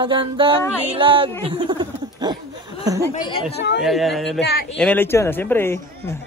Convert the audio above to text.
Magandang dilag. Ayan. Eh, may lechon na, siyempre.